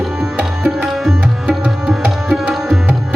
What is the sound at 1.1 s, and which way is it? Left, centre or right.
Music, centre.